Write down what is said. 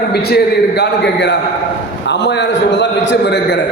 மிச்சம் எது இருக்கான்னு கேட்கிறார். அம்மா யாரும் சொல்றதா மிச்சம் இருக்கிறது.